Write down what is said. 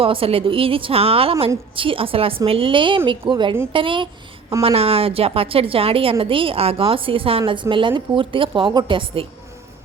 అవసరం లేదు. ఇది చాలా మంచి, అసలు ఆ స్మెల్లే మీకు వెంటనే మన పచ్చడి జాడి అన్నది, ఆ గాజు సీసా అన్నది స్మెల్ అనేది పూర్తిగా పోగొట్టేస్తుంది.